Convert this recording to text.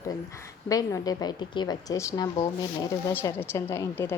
Bail నుండి బయటికి వచ్చేసిన భూమి నేరుగా శరత్చంద్ర ఇంటి.